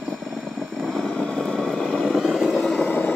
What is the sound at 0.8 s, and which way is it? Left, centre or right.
Vehicle, centre.